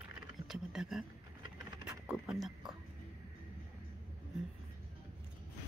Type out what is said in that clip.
이쪽에다가 푹 꼽아놓고.